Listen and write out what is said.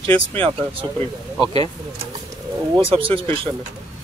Chest में आता है सुप्रीम। ओके। वो सबसे स्पेशल है।